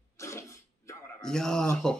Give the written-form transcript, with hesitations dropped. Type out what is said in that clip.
Ja.